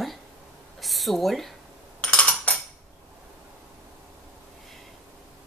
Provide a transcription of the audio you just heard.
Соль.